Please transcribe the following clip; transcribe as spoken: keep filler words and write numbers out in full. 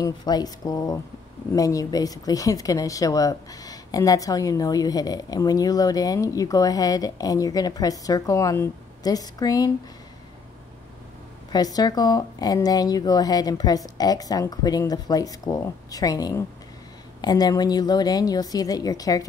Flight School menu basically is gonna show up, and that's how you know you hit it. And when you load in, you go ahead and you're gonna press circle on this screen, press circle, and then you go ahead and press X on quitting the flight school training. And then when you load in, you'll see that your character